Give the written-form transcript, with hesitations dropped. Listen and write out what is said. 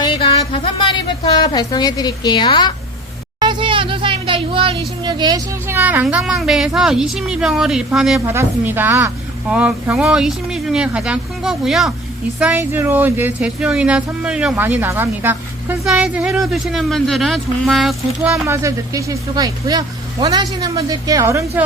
저희가 5마리부터 발송해 드릴게요. 안녕하세요, 안조사입니다. 6월 26일 싱싱한 안강망배에서 20미 병어를 입판해 받았습니다. 병어 20미 중에 가장 큰 거고요. 이 사이즈로 이제 제수용이나 선물용 많이 나갑니다. 큰 사이즈 회로 드시는 분들은 정말 고소한 맛을 느끼실 수가 있고요. 원하시는 분들께 얼음 채워.